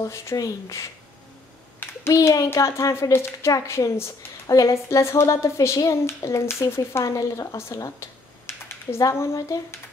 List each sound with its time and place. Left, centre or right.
0.0 s a woman's voice: left
2.1 s a woman's voice: left